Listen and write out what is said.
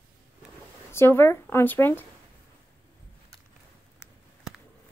Silver, orange print.